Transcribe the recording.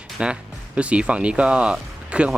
นะฤาษีฝั่งนี้ก็เครื่อง